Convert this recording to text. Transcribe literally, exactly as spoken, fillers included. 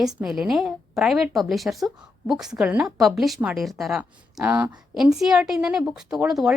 ಮೇಲೇ private ಪಬ್ಲಿಷರ್ಸು ಬುಕ್ಸ್ಗಳನ್ನ publish ಮಾಡಿರ್ತಾರೆ. N C R ಟಿಯಿಂದನೇ books ತೊಗೊಳ್ಳೋದು.